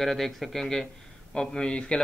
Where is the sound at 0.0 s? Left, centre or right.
Centre.